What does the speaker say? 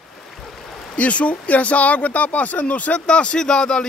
Essa água está passando no centro da cidade ali.